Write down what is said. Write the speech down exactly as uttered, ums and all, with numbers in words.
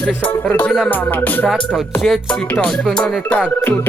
Rodzina, mama, tato, dzieci to spełnione tak.